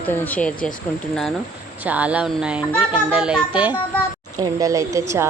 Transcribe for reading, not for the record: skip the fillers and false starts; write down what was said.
Share చేసుకుంటున్నాను. చాలా ఉన్నాయండి. ఎండలైతే చాలా.